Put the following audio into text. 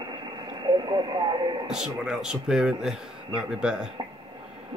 There's someone else up here, isn't there? Might be better.